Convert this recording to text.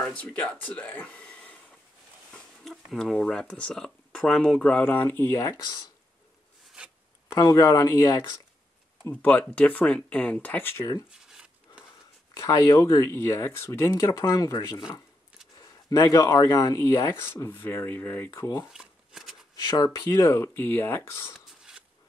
Cards we got today. And then we'll wrap this up. Primal Groudon EX. Primal Groudon EX, but different and textured. Kyogre EX. We didn't get a Primal version though. Mega Argon EX. Very, very cool. Sharpedo EX.